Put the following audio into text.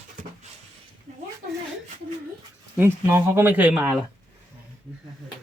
ไหนอะตรงไหนตรงไหน น้องเขาก็ไม่เคยมาเหรอ